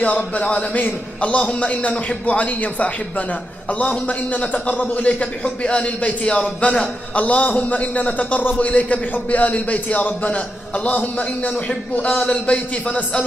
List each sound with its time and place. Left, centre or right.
0.0 s a man's voice: left
7.2 s a man's voice: left